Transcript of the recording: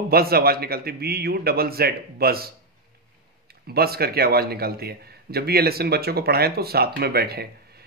Buzz आवाज निकलती है, BUZZ, buzz, buzz करके आवाज निकलती है। जब भी ये लेसन बच्चों को पढ़ाएं तो साथ में बैठें।